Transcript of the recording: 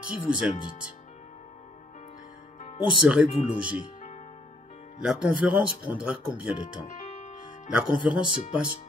Qui vous invite? Où serez-vous logé? La conférence prendra combien de temps? La conférence se passe